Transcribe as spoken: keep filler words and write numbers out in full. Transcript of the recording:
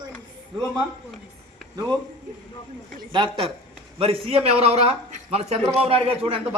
నువ్వమ్మా? నువ్వు డాక్టర్. మరి సీఎం ఎవరెవరా? మన చంద్రబాబు నాయుడు గారు చూడండి ఎంత.